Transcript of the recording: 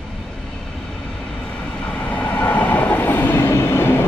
(no speech)